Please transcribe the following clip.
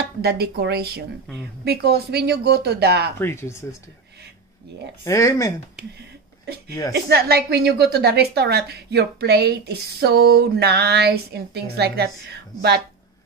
The decoration. Because when you go to the Preach it, sister. Yes. Amen. Yes. It's not like when you go to the restaurant, your plate is so nice and things like that. But